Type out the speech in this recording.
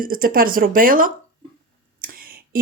Тепер зробила.